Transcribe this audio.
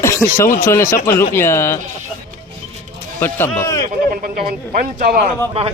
1456 રૂપિયા પ્રતાપ બાપુ. 55 55.